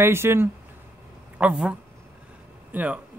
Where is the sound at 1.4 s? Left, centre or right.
Centre.